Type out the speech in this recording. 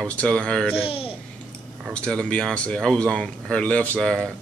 I was telling her that I was telling Beyonce, I was on her left side.